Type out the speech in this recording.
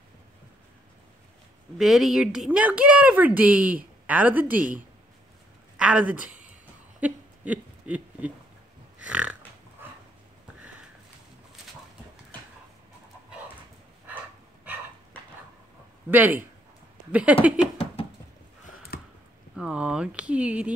Betty, your D. No, get out of her D. Out of the D. Out of the D. Betty. Betty. Oh, cutie.